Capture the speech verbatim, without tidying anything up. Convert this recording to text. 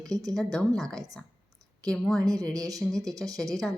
देखील तिला दम लागायचा. केमो आणि रेडिएशनने तिच्या शरीराला.